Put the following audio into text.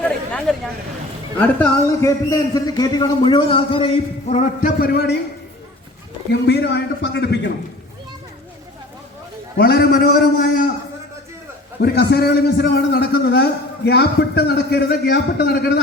അടുത്ത ആളിനെ കയറ്റുന്ന അനുസരിച്ച് കയറ്റിക്കണം. മുഴുവൻ ആൾക്കാരെ ഈ ഒരൊറ്റ പരിപാടി ഗംഭീരമായിട്ട് പങ്കെടുപ്പിക്കണം. വളരെ മനോഹരമായ ഒരു കസേരകളി മത്സരമാണ് നടക്കുന്നത്. ഗ്യാപ്പിട്ട് നടക്കരുത്, ഗ്യാപ്പിട്ട് നടക്കരുത്.